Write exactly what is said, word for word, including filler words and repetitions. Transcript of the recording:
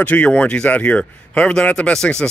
Two-year warranties out here. However, they're not the best things to